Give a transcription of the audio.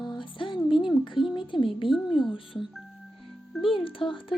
Sen benim kıymetimi bilmiyorsun. Bir tahta.